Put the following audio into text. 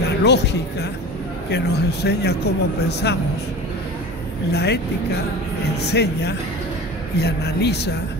La lógica que nos enseña cómo pensamos. La ética enseña y analiza.